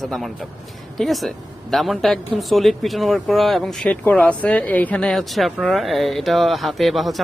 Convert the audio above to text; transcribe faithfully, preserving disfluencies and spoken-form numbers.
দামানটা, ঠিক আছে? দামানটা একদম সলিড পিটান ওয়ার্ক করা এবং শেড করা আছে। এইখানে হচ্ছে আপনারা এটা হাতে বা হচ্ছে।